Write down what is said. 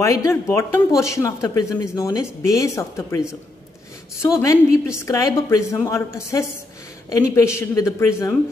Wider bottom portion of the prism is known as base of the prism. So when we prescribe a prism or assess any patient with a prism,